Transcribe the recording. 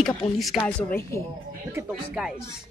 Up on these guys over here. Look at those guys.